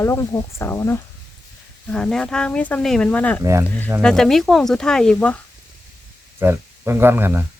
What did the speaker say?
ลงหกเสาเนาะนะคะแนวทางมีสำนีแมันว่าน่ะ แม่นที่ซั่น แล้วจะมีโค้งสุดท้ายอีกบ่ ก็เบิ่งก่อนกันนะ